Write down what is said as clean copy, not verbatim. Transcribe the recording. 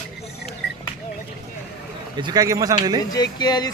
याची काय किंमत सांगलेली? त्यांची 41.